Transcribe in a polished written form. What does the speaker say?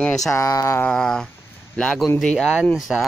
Sa Lagundian, sa